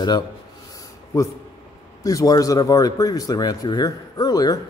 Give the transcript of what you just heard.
Up with these wires that I've already previously ran through here earlier.